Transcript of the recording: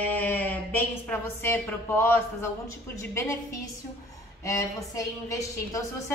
bens para você, propostas, algum tipo de benefício você investir. Então, se você